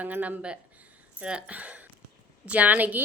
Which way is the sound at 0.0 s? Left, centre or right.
Right.